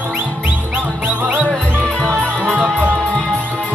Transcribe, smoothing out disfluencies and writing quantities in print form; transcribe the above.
कृष्णा जवळ येईना.